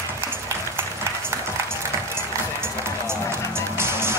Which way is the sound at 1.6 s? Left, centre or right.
Right.